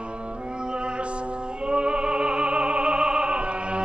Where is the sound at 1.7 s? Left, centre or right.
Right.